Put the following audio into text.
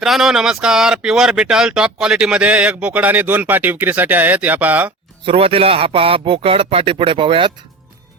मित्रांनो नमस्कार. Pure beetle top क्वालिटीमध्ये एक बोकड आणि दोन पाटी विक्रीसाठी आहेत. या पहा, सुरुवातीला हा पहा बोकड, पाटी पुढे पाहूयात.